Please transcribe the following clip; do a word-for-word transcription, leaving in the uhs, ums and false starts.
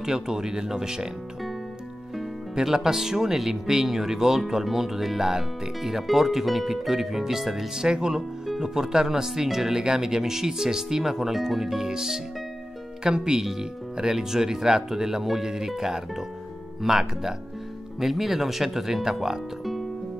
Autori del Novecento. Per la passione e l'impegno rivolto al mondo dell'arte, i rapporti con i pittori più in vista del secolo lo portarono a stringere legami di amicizia e stima con alcuni di essi. Campigli realizzò il ritratto della moglie di Riccardo, Magda, nel millenovecentotrentaquattro.